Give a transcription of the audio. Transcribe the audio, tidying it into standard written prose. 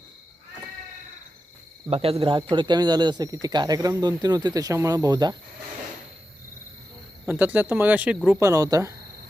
बाकी आज ग्राहक थोडे कमी झाले, जसं की ते कार्यक्रम दोन तीन होते त्याच्यामुळं बहुधा. पण त्यातल्या आता मगाशी एक ग्रुप आला होता.